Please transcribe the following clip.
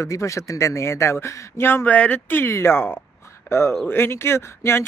പ്രതിപക്ഷത്തിന്റെ നേതാവ് ഞാൻ വരത്തില്ല, എനിക്ക് ഞാൻ.